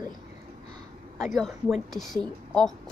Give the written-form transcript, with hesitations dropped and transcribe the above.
I just went to see.